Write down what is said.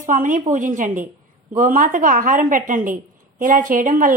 స్వామిని పూజించండి. గోమాతకు ఆహారం పెట్టండి. ఇలా చేయడం వల్ల.